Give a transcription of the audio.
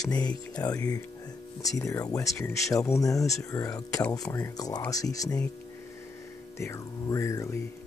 Snake out here. It's either a western shovelnose or a California glossy snake. They are rarely